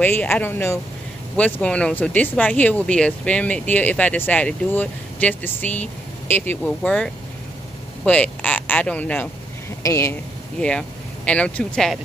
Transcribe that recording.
I don't know what's going on. So this right here will be an experiment deal if I decide to do it, just to see if it will work. But I don't know. And yeah, and I'm too tired to